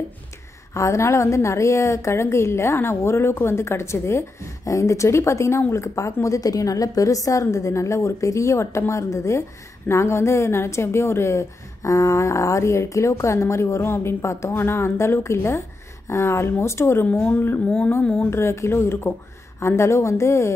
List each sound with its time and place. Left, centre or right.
0.7 s a woman's voice: left
9.8 s a woman's voice: left
14.5 s a woman's voice: left
17.2 s a woman's voice: left
18.3 s a woman's voice: left
19.8 s a woman's voice: left